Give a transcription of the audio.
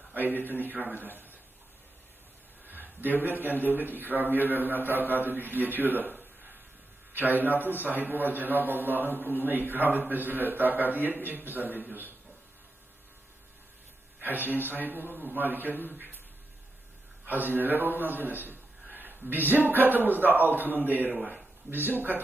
Ayrıca ikram eder dedi. Devletken devlet ikramiye vermeye takatı gücü yetiyor da kainatın sahibi olan Cenab-ı Allah'ın kuluna ikram etmesine takatı yetmeyecek mi zannediyorsun? Her şeyin sahibi olan o, malikel mülk. Hazineler onun hazinesi. Bizim katımızda altının değeri var. Bizim katımızda.